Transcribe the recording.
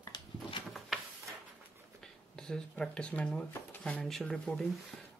This is practice manual, financial reporting.